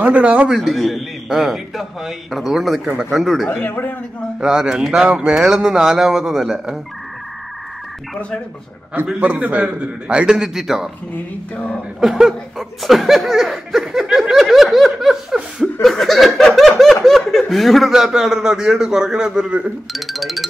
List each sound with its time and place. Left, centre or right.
0.0 s a man's voice: right
0.6 s speech: centre
3.4 s a man's voice: left
4.4 s speech: centre
9.0 s speech: centre
11.5 s speech: left
12.0 s speech: centre
19.9 s speech: centre